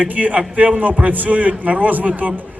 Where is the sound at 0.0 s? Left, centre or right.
Right.